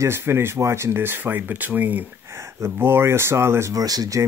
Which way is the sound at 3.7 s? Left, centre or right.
Right.